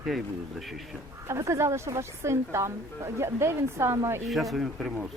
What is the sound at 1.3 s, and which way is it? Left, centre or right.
Speech, right.